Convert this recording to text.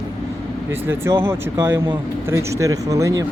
Після цього чекаємо 3-4 хвилини.